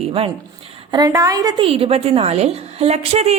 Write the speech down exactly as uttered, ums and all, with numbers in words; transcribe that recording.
One. രണ്ടായിരത്തി ഇരുപത്തിനാലിൽ ലക്ഷദ്വീപ്.